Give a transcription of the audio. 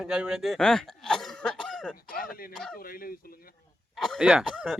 ஆ? ஐயா.